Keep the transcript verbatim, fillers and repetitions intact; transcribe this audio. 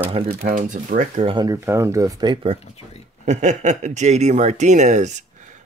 A hundred pounds of brick or a hundred pounds of paper. That's right. J D Martinez.